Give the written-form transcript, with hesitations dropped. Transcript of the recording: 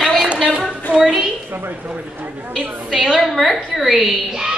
Now we have number 40. It's Sailor Mercury.